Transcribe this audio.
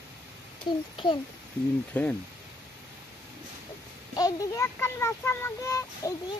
তিনখান। তিনখান। এইদিকে একখান বাসা আমাকে, এইদিকে।